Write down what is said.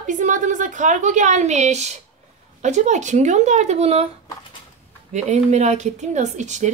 Bizim adımıza kargo gelmiş. Acaba kim gönderdi bunu? Ve en merak ettiğim de asıl içleri.